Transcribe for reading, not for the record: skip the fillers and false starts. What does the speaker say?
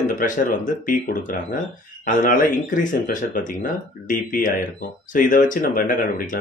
இந்த ப்ரெஷர் வந்து பி கொடுக்குறாங்க. அதனால increase in pressure பார்த்தீங்கன்னா டிபி ஆயிருக்கும். ஸோ இதை வச்சு நம்ம என்ன கண்டுபிடிக்கலாம்?